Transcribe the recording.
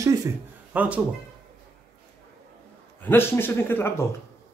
شايفيه. ها أنتم هنا الشميشه فين كتلعب دور.